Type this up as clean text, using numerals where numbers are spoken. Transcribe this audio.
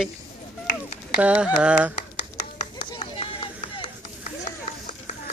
Taha.